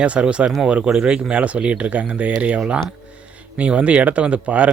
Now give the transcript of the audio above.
சர்வசாதாரணமாக 1 கோடி ரூபாய்க்கு மேலே சொல்லிகிட்டு இருக்காங்க இந்த ஏரியாவெல்லாம். நீங்கள் வந்து இடத்த வந்து பாருங்கள்.